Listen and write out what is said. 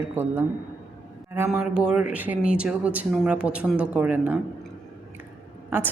করলাম। আর আমার বর সে নিজেও হচ্ছে নোংরা পছন্দ করে না। আচ্ছা।